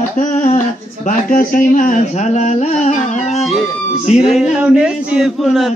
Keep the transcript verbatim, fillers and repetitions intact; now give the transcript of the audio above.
बाकसैमा झलल सिरै लाउने।